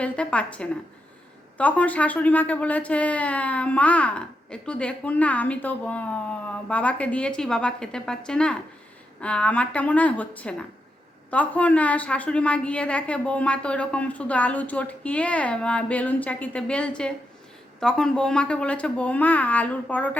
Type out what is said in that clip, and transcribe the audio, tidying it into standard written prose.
বেলতে পারছে না। তখন শাশুড়ি মাকে বলেছে, মা একটু দেখুন না, আমি তো বাবাকে দিয়েছি, বাবা খেতে পারছে না, আমারটা মনে হয় হচ্ছে না। তখন শাশুড়ি মা গিয়ে দেখে বৌমা তো এরকম শুধু আলু চটকিয়ে বেলুন চাকিতে বেলছে। তখন বৌমাকে বলেছে, বৌমা আলুর পরোটা।